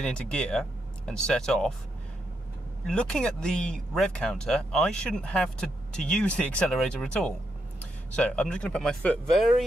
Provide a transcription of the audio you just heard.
Into gear and set off. Looking at the rev counter, I shouldn't have to use the accelerator at all. So I'm just going to put my foot very